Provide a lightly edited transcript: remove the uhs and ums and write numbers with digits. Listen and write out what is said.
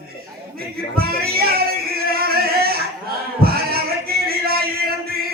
இன்னைக்கு பாடியாடுகிறாரே. பாராம இருந்து.